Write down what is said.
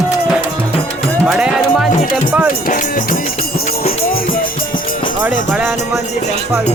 ಬಡೆ Hanumanji temple ನೋಡಿ, ಬಡೆ Hanumanji temple.